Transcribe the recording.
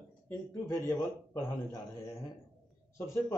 In two variable पढ़ाने जा रहे हैं। सबसे।